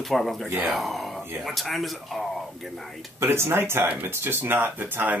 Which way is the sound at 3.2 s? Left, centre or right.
Right.